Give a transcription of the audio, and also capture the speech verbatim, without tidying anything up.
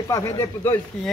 Para vender por dois mil e quinhentos.